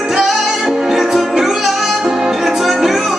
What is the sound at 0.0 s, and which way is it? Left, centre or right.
Music, centre.